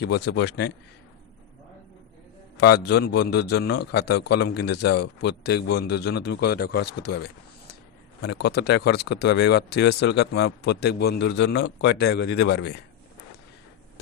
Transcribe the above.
কি বলছে প্রশ্নে? পাঁচজন বন্ধুর জন্য খাতা কলম কিনতে চাও, প্রত্যেক বন্ধুর জন্য তুমি কত টাকা খরচ করতে পারবে? মানে কত টাকা খরচ করতে পারবে, এই অর্থই হচ্ছে তোমার প্রত্যেক বন্ধুর জন্য কয় টাকা করে দিতে পারবে।